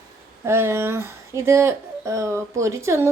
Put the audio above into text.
ഇത് പൊരിച്ചൊന്നും.